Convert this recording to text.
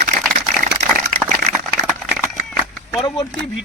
পরবর্তী।